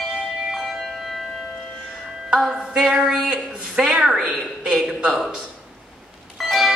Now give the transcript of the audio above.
A very, very big boat.